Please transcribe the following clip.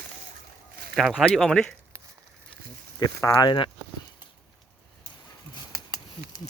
กากมะพร้าวหยิบออกมาดิ เจ็บตาเลยนะ